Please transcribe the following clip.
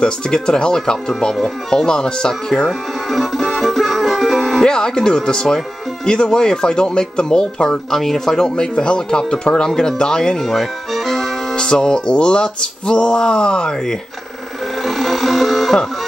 this to get to the helicopter bubble. Hold on a sec here. Yeah, I can do it this way. Either way, if I don't make the mole part, I mean, if I don't make the helicopter part, I'm gonna die anyway. So, let's fly! Huh.